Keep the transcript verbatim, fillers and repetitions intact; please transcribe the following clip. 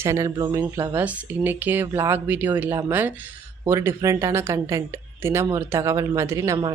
Channel blooming flowers. இன்றைக்கி vlog video இல்லாமல் ஒரு டிஃப்ரெண்ட்டான கண்டென்ட், தினம் ஒரு தகவல் மாதிரி நம்ம.